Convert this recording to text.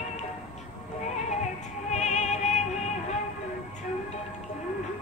बैठे रहे हम तुम।